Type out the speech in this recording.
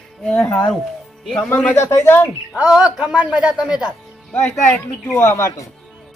એ હારું. ખમણ મજા થઈ જાય ને? હા, ખમાન મજા તમે તાર. બસ તાર એટલું જ જુઓ અમાર તો.